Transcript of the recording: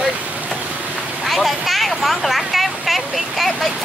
ហើយត្រូវការកំងកន្លះកែវ មួយកែវ ពីរកែវ បី។